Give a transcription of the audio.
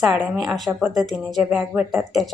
साड्या मी अशा पद्धतीने ज्या बॅग भेटतात त्याच्या.